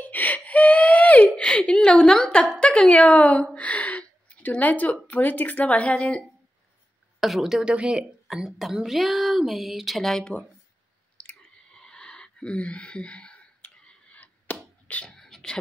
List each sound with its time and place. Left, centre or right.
0.0 s gasp: left
1.3 s a woman's voice: centre
3.5 s gasp: left
5.0 s speech: left
7.2 s a woman's voice: centre
7.7 s speech: right
8.5 s speech: centre
11.7 s wheeze: centre
14.5 s chop: left
15.0 s a sound: centre